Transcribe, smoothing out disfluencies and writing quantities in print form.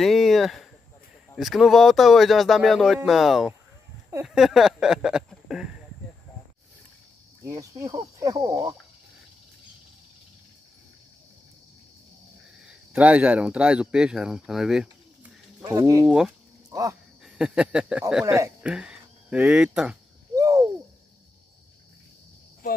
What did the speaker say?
Isso que não volta hoje antes da meia-noite, não. Esse ferrou, ó. Traz, Jairão, traz o peixe, Jairão, pra nós ver. Ó. Ó. Ó o moleque. Eita.